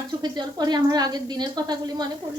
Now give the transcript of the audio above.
চোখের জল পড়ে আমার আগের দিনের কথাগুলি মনে পড়ল।